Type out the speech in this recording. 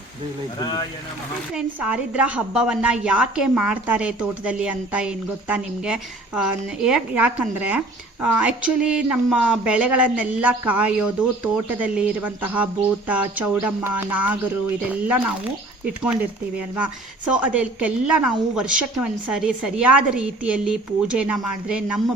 Friends, Ardra ಹಬ್ಬವನ್ನು ಯಾಕೆ ಮಾಡ್ತಾರೆ ತೋಟದಲ್ಲಿ ಅಂತ ಏನು ಗೊತ್ತಾ ನಿಮಗೆ? ಯಾಕಂದರೆ ಆ್ಯಕ್ಚುಲಿ ನಮ್ಮ ಬೆಳೆಗಳನ್ನೆಲ್ಲ ಕಾಯೋದು ತೋಟದಲ್ಲಿ ಇರುವಂತಹ ಭೂತ, ಚೌಡಮ್ಮ, ನಾಗರು ಇದೆಲ್ಲ ನಾವು ಇಟ್ಕೊಂಡಿರ್ತೀವಿ ಅಲ್ವಾ? ಸೊ ಅದಕ್ಕೆಲ್ಲ ನಾವು ವರ್ಷಕ್ಕೆ ಒಂದು ಸಾರಿ ಸರಿಯಾದ ರೀತಿಯಲ್ಲಿ ಪೂಜೆನ ಮಾಡಿದ್ರೆ ನಮ್ಮ